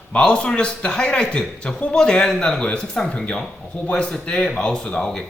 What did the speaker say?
마우스 올렸을 때 하이라이트, 자, hover 돼야 된다는 거예요. 색상 변경. Hover했을 때 마우스 나오게끔.